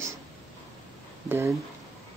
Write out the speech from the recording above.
Then.